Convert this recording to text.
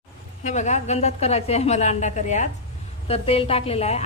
हे बघा, गंजात करायचे आहे मला अंडा करी आज. तर तेल टाकलेलं आहे.